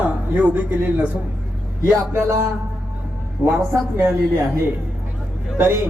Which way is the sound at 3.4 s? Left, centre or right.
Right.